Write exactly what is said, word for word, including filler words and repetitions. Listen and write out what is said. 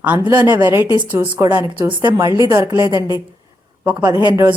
అందులోనే వెరైటీస్ చూసుకోవడానికి చూస్తే మళ్ళీ దొరకలేదండి. ఒక పదిహేను రోజులు.